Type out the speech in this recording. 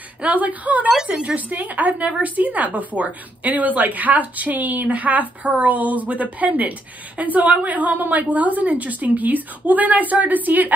And I was like, huh, that's interesting. I've never seen that before. And it was like half chain, half pearls with a pendant. And so I went home, I'm like, well, that was an interesting piece. Well, then I started to see it